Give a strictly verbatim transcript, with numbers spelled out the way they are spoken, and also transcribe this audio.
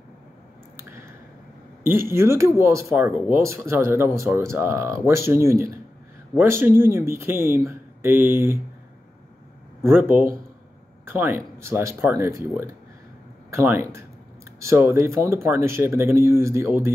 You, you look at Wells Fargo, Wells, sorry, sorry, not Wells Fargo, it's, uh, Western Union. Western Union became a Ripple client slash partner, if you would, client. So they formed a partnership and they're gonna use the O D.